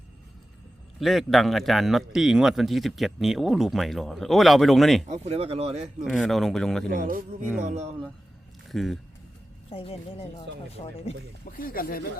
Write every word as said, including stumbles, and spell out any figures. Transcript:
เลขดังอาจารย์น็อตตี้งวดวันที่สิบเจ็ดนี้โอ้รูปใหม่เหรอโอ้เราเอาไปลงแล้วนี่ เอาคุณได้มากะรอเด้ เออเราลงไปลงแล้วทีหนึ่ง รอแล้วลูกนี้รอรอนะ คือ ใส่เว่นได้เลยรอพอได้ มาคือกันแท้เป็น